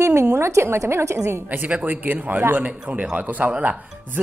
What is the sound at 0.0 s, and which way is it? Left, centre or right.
A woman's voice, right.